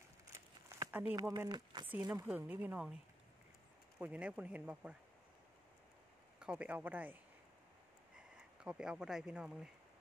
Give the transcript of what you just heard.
อันนี้บ่แม่นสีน้ำผึ้งนี่พี่น้องนี่ พุ้นอยู่ในพุ้นเห็นบ่พุ้นน่ะ เข้าไปเอาบ่ได้ เข้าไปเอาบ่ได้พี่น้องเบิ่งนี่